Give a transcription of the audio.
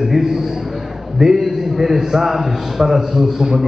Serviços desinteressados para as suas comunidades.